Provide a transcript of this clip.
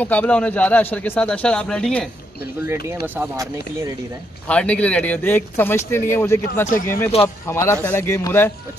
मुकाबला होने जा रहा है अशर के साथ। अशर, आप रेडी हैं? बिल्कुल रेडी हैं, बस आप हारने के लिए रेडी रहें। हारने के लिए रेडी है। देख, समझते नहीं है मुझे कितना अच्छा गेम है। तो आप हमारा पहला गेम हो रहा है।